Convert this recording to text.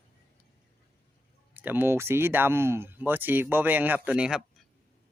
จมูกสีดำบ่ฉีกบ่แหวงครับตัวนี้ครับ